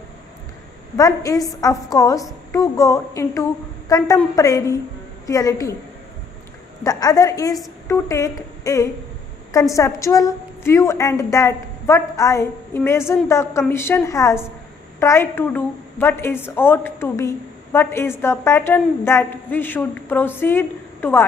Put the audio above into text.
One is, of course, to go into contemporary reality. The other is to take a conceptual view, and that what I imagine the Commission has tried to do, what is ought to be, what is the pattern that we should proceed toward.